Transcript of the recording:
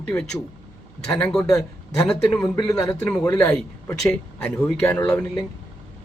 വെച്ചു. ധനം കൊണ്ട് ധനത്തിന് മുൻപിൽ ധനത്തിന് മുകളിലായി. പക്ഷേ അനുഭവിക്കാനുള്ളവനില്ലെങ്കിൽ.